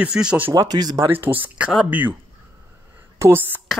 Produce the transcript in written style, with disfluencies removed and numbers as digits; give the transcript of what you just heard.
The future, she want to use the marriage to scam you. To scam.